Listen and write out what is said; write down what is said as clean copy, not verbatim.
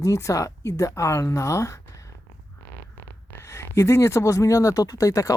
Średnica idealna. Jedynie co było zmienione, to tutaj taka